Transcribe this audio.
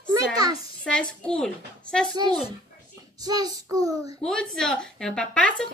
Sa school. Sa school. Sa school. Good. So, papasok.